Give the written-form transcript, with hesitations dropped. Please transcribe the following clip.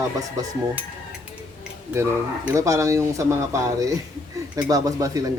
Basbas mo. Ganon. Di ba parang yung sa mga pare, nagbabasbas silang.